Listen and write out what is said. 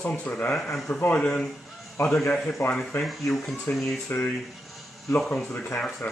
Onto it there, and providing I don't get hit by anything, you'll continue to lock onto the character.